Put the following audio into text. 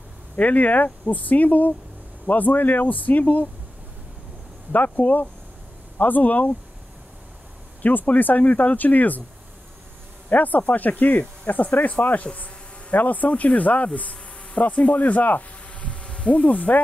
Ele é o símbolo, o azul ele é o símbolo da cor azulão que os policiais militares utilizam. Essa faixa aqui, essas três faixas, elas são utilizadas para simbolizar um dos